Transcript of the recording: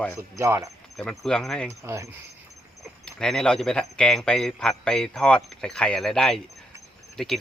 สุดยอดอ่ะ แต่มันเปลืองนั่นเอง เออ แล้วนี่เราจะไปแกงไปผัดไปทอดใส่ไข่อะไรได้ ได้กิน